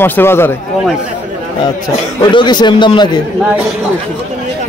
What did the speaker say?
আসছে বাজারে? আচ্ছা, ওইটাও কি সেম দাম নাকি?